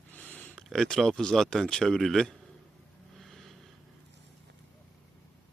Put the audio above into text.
Etrafı zaten çevrili.